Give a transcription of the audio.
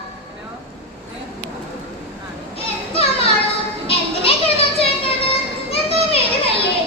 എന്താ മാളു, എന്തിനാ കിടന്നു വെച്ചേക്കണത്? ഞാൻ ദാ വരുവല്ലേ.